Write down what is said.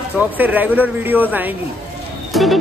तो अब से रेगुलर वीडियोस आएंगी।